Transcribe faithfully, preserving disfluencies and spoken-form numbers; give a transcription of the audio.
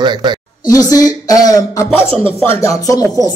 You see, um, apart from the fact that some of us